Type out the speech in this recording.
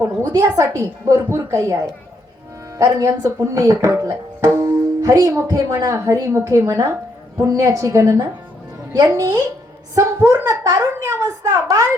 पण उद्यासाठी भरपूर काही आहे, कारण यांचं पुण्य एकवटलंय. हरिमुखे म्हणा, हरिमुखे म्हणा, पुण्याची गणना. यांनी संपूर्ण तारुण्यावस्था, बाल.